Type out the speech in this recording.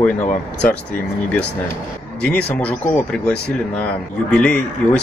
Покойного, царствие ему небесное. Дениса Мужикова пригласили на юбилей.